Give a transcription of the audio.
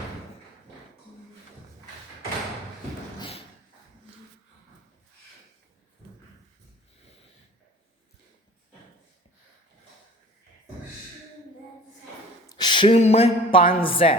Шимпанзе.